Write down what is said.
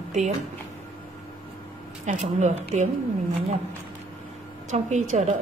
Tiếng, khoảng nửa tiếng mình nói nhầm. Trong khi chờ đợi.